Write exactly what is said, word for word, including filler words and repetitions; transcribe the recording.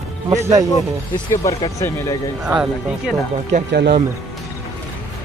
मसला ये है, इसके बरकत से मिलेगा इंशाअल्लाह, ठीक है ना। क्या क्या नाम है?